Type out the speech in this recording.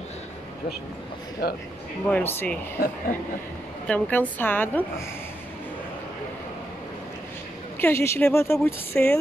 Já soy demasiado. Bueno, sim. Estamos cansados. Porque a gente levanta muito cedo.